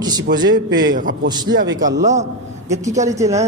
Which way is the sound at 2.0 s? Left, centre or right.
Right.